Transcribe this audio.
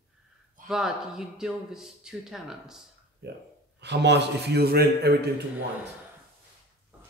But you deal with two tenants. Yeah. How much if you rent everything to one?